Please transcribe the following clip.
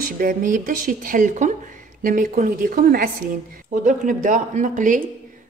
شباب، ما يبداش يتحلكم لما يكونوا يديكم معسلين. ودرك نبدا نقلي.